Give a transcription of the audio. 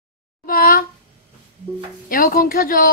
봐. 에어컨 켜줘.